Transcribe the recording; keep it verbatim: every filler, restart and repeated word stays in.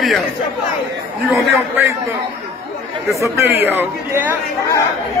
Video. You gonna be on Facebook. It's a video. Yeah.